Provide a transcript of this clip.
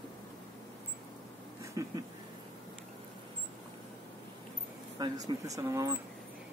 Айде, усмихни се на мама.